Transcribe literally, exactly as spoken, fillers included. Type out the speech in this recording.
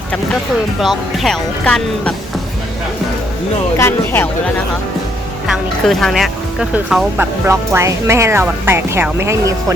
แต่มันก็คือบล็อกแถวกันแบบ กั้นแถวแล้วนะคะ ทางนี้คือทางเนี้ยก็คือเขาแบบบล็อกไว้ไม่ให้เราแบบแตกแถวไม่ให้มีคน